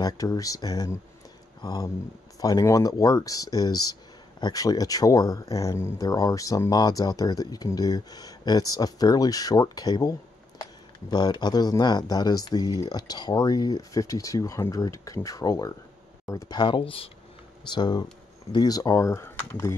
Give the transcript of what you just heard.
Connectors, and finding one that works is actually a chore, and there are some mods out there that you can do. It's a fairly short cable, but other than that, that is the Atari 5200 controller. Or the paddles. So these are the